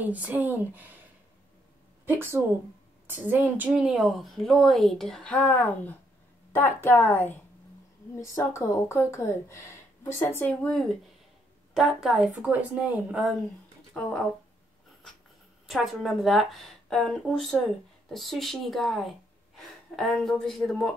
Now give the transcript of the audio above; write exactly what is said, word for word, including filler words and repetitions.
Zane, Pixel, Zane Junior, Lloyd, Ham, that guy, Misako or Coco, Sensei Wu, that guy, I forgot his name. Um, I'll, I'll try to remember that. And also the sushi guy, and obviously the